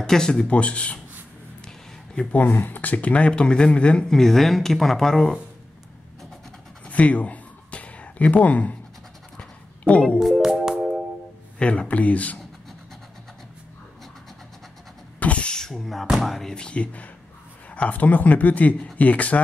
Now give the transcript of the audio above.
Κακές εντυπώσεις. Λοιπόν, ξεκινάει από το 0-0-0 και είπα να πάρω 2. Λοιπόν, oh. Έλα, please. Πού σου να πάρει ευχή. Αυτό με έχουν πει ότι οι εξάρι.